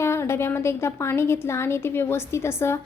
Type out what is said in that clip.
डब्यामध्ये एकदा पाणी घेतलं आणि ते व्यवस्थित असं.